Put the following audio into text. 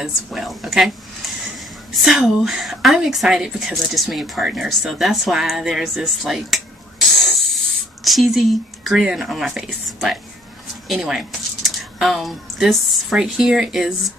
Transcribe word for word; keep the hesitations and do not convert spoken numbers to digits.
As well, okay? So I'm excited because I just made partners, so that's why there's this like cheesy grin on my face. But anyway, um, this right here is